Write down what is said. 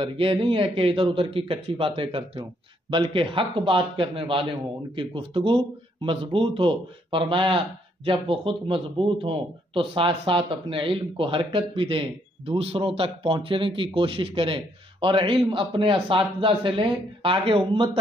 ये नहीं है कि इधर उधर की कच्ची बातें करते हों, बल्कि हक बात करने वाले हों, उनकी गुफ्तगू मजबूत हो। फरमाया जब वो ख़ुद मजबूत हों तो साथ साथ अपने इल्म को हरकत भी दें, दूसरों तक पहुँचने की कोशिश करें और इल्म अपने असातिज़ा से लें, आगे उम्मत।